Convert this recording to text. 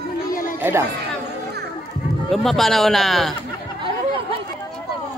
Edang. Gemma pana ona.